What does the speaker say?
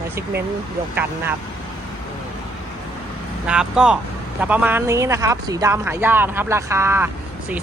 ใน segment เดียวกันนะครับ นะครับ ก็จะประมาณนี้นะครับ สีดำหายากนะครับ ราคา